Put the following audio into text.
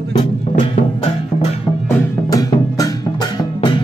(no speech)